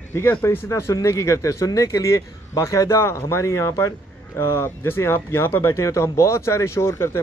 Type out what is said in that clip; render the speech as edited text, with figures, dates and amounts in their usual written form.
ठीक है, तो इसी तरह सुनने की करते हैं। सुनने के लिए बाकायदा हमारे यहाँ पर जैसे आप यहाँ पर बैठे हैं तो हम बहुत सारे शोर करते हैं।